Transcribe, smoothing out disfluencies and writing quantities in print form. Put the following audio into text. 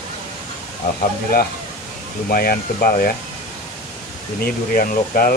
Alhamdulillah lumayan tebal ya. Ini durian lokal.